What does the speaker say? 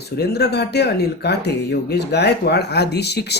सुरेंद्र घाटे, अनिल काठे, योगेश गायकवाड आदि शिक्षक.